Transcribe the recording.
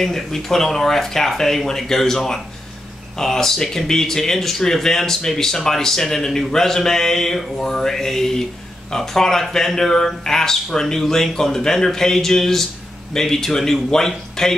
That we put on RFCafe when it goes on. It can be to industry events, maybe somebody sent in a new resume, or a product vendor asked for a new link on the vendor pages, maybe to a new white